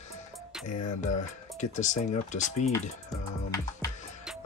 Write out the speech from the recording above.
and get this thing up to speed.